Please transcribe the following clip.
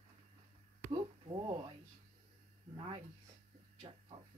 Good boy. Nice. Jackpot for